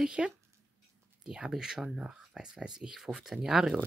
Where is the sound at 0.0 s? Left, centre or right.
Centre.